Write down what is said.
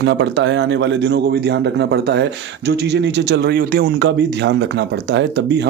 रखना पड़ता है, आने वाले दिनों को भी ध्यान रखना पड़ता है, जो चीज़ें नीचे चल रही होती हैं उनका भी ध्यान रखना पड़ता है, तभी।